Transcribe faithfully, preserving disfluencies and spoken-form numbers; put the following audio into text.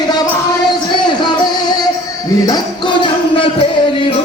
മായ സ്നേഹമേ, നിനക്കു ഞങ്ങൾ പേരിടും.